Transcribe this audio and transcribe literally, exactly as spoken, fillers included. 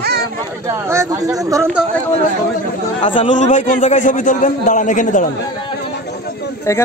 আচ্ছা নুরুল ভাই কোন জায়গায় ছবি তুলবেন? দাঁড়ান, এখানে দাঁড়ান। এখানে।